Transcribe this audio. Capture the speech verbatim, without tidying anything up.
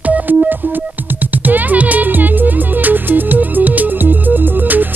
(no speech)